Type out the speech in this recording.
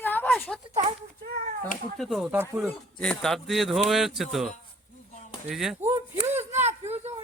আবার সত্যি তার পড়ছে। তার পড়ছে তো, তারপরে এই তার দিয়ে ধোয়া বেরোচ্ছে তো, এই যে। ও ফিউজ না, ফিউজ।